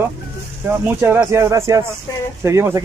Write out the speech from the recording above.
Muchas gracias, gracias. Seguimos aquí.